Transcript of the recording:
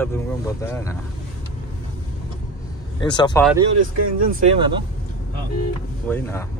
तुमको बताया ना, ये सफारी और इसका इंजन सेम है ना? हाँ। वही ना।